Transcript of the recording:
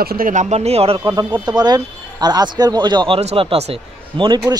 Option থেকে number নিয়ে order confirm করতে পারেন। আর আজকের ওই যে অরেঞ্জ কালারটা আছে, মণিপুরি।